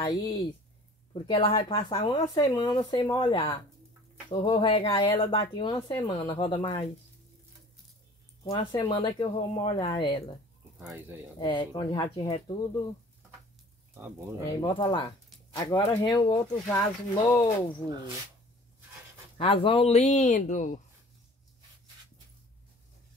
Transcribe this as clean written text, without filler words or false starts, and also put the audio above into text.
Raiz, porque ela vai passar uma semana sem molhar. Só vou regar ela daqui uma semana, roda mais. Com uma semana que eu vou molhar ela. Raiz aí, ó. É, quando já tiver tudo. Tá bom, já. É, bota lá. Agora vem o outro vaso novo. Vasão lindo.